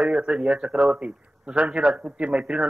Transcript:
असेल रिया चक्रवर्ती, सुशांत सिंह राजपूतची मैत्रीण.